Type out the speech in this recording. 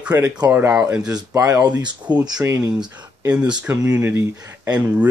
Credit card out and just buy all these cool trainings in this community and